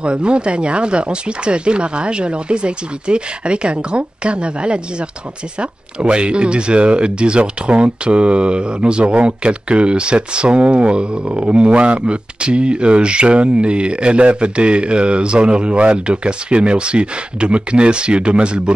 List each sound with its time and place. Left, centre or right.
0.0 s speech: right